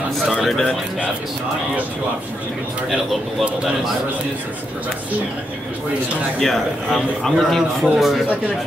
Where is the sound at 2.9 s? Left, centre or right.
Centre.